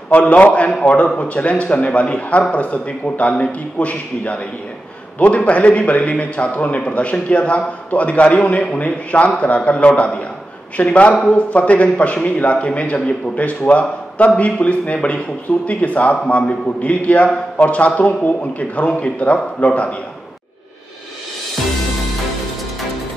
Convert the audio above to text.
और law and order को challenge करने वाली हर परिस्थिति को टालने की कोशिश की जा रही है। 2 दिन पहले भी बरेली में छात्रों ने प्रदर्शन किया था तो अधिकारियों ने उन्हें शांत कराकर लौटा दिया। शनिवार को फतेहगंज पश्चिमी इलाके में जब ये प्रोटेस्ट हुआ तब भी पुलिस ने बड़ी खूबसूरती के साथ मामले को डील किया और छात्रों को उनके घरों की तरफ लौटा दिया।